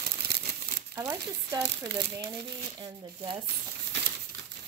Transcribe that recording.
I like the stuff for the vanity and the desk.